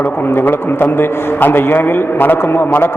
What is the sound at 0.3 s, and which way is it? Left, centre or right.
A man's voice, left.